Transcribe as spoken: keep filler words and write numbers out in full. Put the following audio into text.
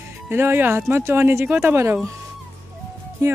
र यो हातमा चढ्ने चाहिँ कताबाट हो?